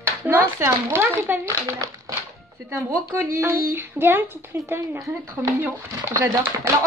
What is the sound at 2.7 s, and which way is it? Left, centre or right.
A woman's voice, right.